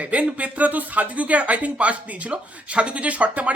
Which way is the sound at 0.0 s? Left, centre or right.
Right.